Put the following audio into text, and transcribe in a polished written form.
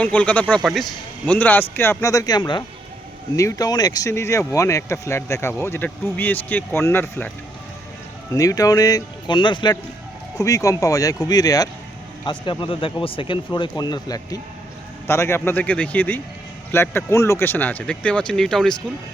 Kolkata properties. বন্ধুরা, আজকে আপনাদেরকে আমরা new town action area ওয়ানে একটা ফ্ল্যাট দেখাবো, যেটা 2 BHK corner flat. New টাউনে কর্নার ফ্ল্যাট খুবই কম পাওয়া যায়, খুবই রেয়ার। আজকে আপনাদের দেখাবো সেকেন্ড ফ্লোরে কর্নার ফ্ল্যাটটি। তার আগে আপনাদেরকে দেখিয়ে দিই ফ্ল্যাটটা কোন লোকেশনে আছে। দেখতে পাচ্ছেন new town school.